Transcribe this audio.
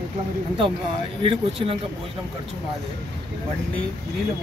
అంతా ఈడికి వచ్చినాక భోజనం ఖర్చు మాదే, బండి నీళ్ళు.